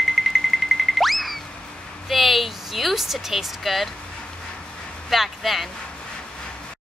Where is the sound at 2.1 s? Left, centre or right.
Centre.